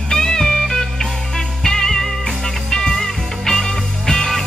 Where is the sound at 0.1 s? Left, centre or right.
Left.